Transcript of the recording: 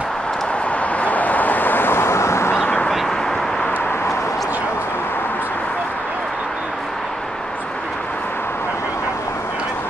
It shows that 1% of the hour. Are we gonna have one in the ice?